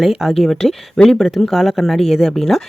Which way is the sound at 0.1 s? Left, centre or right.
Centre.